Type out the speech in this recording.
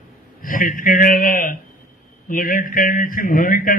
शेतकऱ्याला मदत करण्याची भूमिका.